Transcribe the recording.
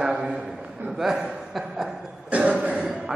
Have anything.